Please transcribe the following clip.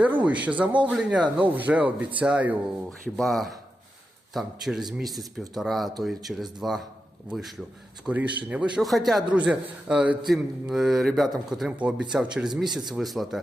Беру ще замовлення, але вже обіцяю, хіба там через місяць-півтора, а то і через два вишлю. Скоріше не вишлю. Хоча, друзі, тим ребятам, котрим пообіцяв через місяць вислати,